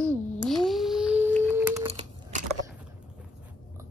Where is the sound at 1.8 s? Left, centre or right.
Right.